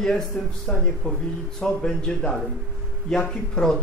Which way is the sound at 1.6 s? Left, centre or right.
Centre.